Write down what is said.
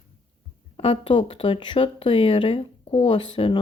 А тобто 4 косинус.